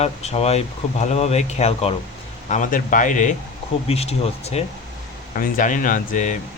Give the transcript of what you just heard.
সবাই খুব ভালোভাবে খেয়াল করো, আমাদের বাইরে খুব বৃষ্টি হচ্ছে। আমি জানি না যে।